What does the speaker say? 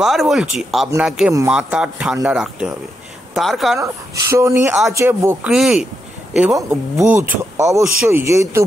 আবার বলছি, আপনাকে মাথা ঠান্ডা রাখতে হবে। তার কারণ শনি আছে বক্রি এবং বুধ অবশ্যই, যেহেতু।